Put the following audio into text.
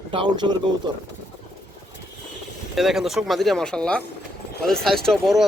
Down শেপের কবুতর। এই দেখেন দর্শক মাদিরা মাশাআল্লাহ, মাদির সাইজটাও বড়।